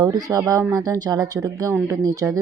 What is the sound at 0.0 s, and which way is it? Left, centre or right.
Speech, right.